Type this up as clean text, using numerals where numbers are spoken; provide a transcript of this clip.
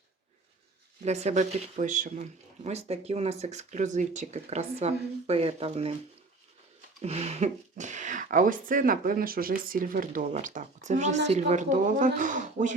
Для себе підпишемо. Ось такі у нас ексклюзивчики красапетовні. А ось це, напевно, ж уже Silver Dollar. Так, це вже Silver Dollar. Ой.